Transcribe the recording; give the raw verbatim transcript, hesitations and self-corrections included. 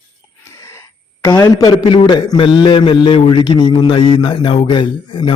കായൽപ്പരപ്പിലൂടെ മെല്ലെ മെല്ലെ ഒഴുകി നീങ്ങുന്ന ഈ നൗകയിൽ.